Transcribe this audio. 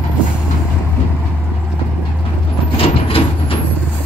(no speech)